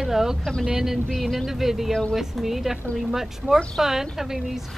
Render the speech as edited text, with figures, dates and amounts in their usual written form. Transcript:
Coming in and being in the video with me. Definitely much more fun having these